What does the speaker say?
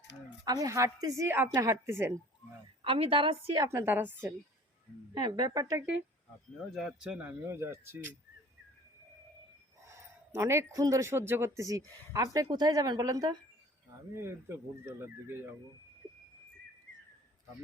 আমি হাঁটতেছি, আপনি হাঁটতেছেন। আমি দাঁড়াচ্ছি, আপনি দাঁড়াচ্ছেন। হ্যাঁ, ব্যাপারটা কি? আপনিও যাচ্ছেন, আমিও যাচ্ছি। অনেকক্ষণ ধরে সহ্য করতেছি। আপনি কোথায় যাবেন বলেন তো? আমি এই তো ফুলতলার দিকে যাব।